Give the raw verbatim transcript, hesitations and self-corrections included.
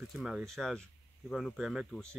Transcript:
Petit maraîchage qui va nous permettre aussi.